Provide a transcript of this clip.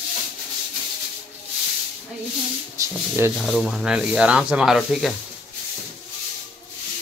ये झाड़ू मारने लगी, आराम से मारो, ठीक है।